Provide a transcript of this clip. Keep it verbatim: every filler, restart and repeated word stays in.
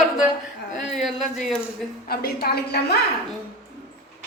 எல்லாம் செய்யறதுக்கு. அப்படியே தாளிக்கலாமா? ம்.